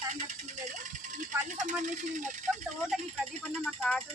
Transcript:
అని చెప్పి చూడలేదు. ఈ పల్లి సంబంధించిన మొత్తం టోటల్ ఈ ప్రదీప్ అన్న మాకు ఆటో.